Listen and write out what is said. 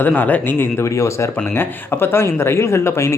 அதனால் நீங்கள் இந்த வீடியோவை ஷேர் பண்ணுங்கள். அப்போ தான் இந்த ரயில்களில் பயணி.